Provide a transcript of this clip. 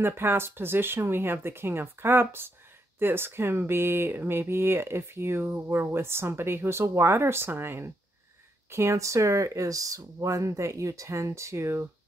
In the past position, we have the King of Cups. This can be maybe if you were with somebody who's a water sign. Cancer is one that you tend to